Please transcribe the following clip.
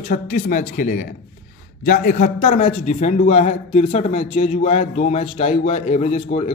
36 match खेले गए, जहां 71 मैच डिफेंड हुआ है, 63 मैच चेज हुआ है, 2 मैच टाई हुआ है, एवरेज स्कोर।